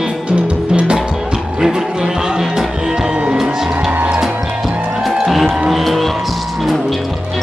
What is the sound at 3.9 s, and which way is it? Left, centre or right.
Music, right.